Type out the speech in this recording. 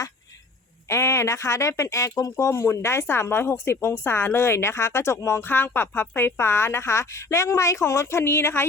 แอร์นะคะ ได้เป็นแอร์กลมๆ หมุนได้ 360 องศาเลยนะคะ กระจกมองข้างปรับพับไฟฟ้านะคะ เลขไมล์ของรถคันนี้นะคะ